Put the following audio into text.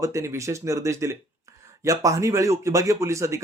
त्यांनी विशेष निर्देश दिले. या पाहणीवेळी उपविभागीय पोलीस अधिकारी.